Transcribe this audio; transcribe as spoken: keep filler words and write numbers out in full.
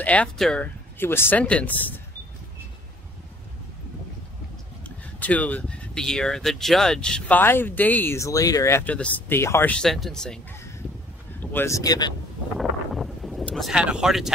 After he was sentenced to the year, the judge, five days later after the, the harsh sentencing, was given, was had a heart attack.